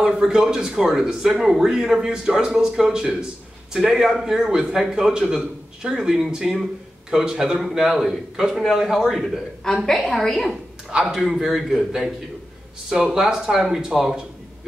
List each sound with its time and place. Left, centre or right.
0.3 s a man's voice: centre
10.9 s a man's voice: centre